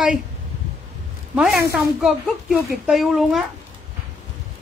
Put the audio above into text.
Mới ăn xong cơ cứt chưa kịp tiêu luôn á.